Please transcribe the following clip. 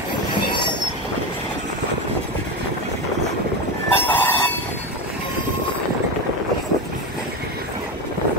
(no speech)